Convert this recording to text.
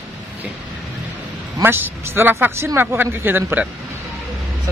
Oke. Mas, setelah vaksin melakukan kegiatan berat?